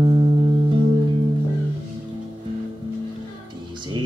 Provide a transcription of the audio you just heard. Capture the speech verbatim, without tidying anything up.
Die